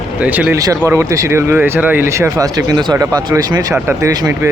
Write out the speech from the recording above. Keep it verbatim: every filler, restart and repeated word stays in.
তো এই ছিল ইলিশার পরবর্তী শিডিউলগুলো। এছাড়া ইলিশার ফার্স্ট ট্রিপ কিন্তু ছয়টা পাঁচচল্লিশ মিনিট, সাতটা তিরিশ মিনিট পেয়ে।